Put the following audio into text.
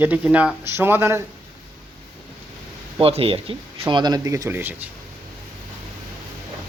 যেটি কিনা সমাধানের পথেই আর কি, সমাধানের দিকে চলে এসেছে।